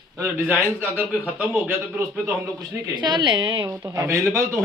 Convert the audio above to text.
Design अगर कोई खत्म हो गया तो फिर उस पर तो हम लोग कुछ नहीं कहेंगे। चलें, वो तो है। अवेलेबल तो।